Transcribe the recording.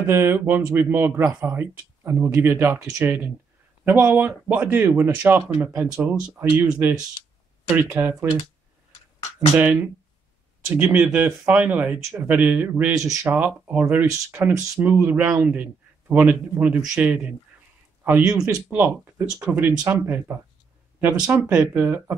The ones with more graphite and will give you a darker shading. Now what I do when I sharpen my pencils, I use this very carefully, and then to give me the final edge, a very razor sharp or very kind of smooth rounding if I want to do shading, I'll use this block that's covered in sandpaper. Now the sandpaper,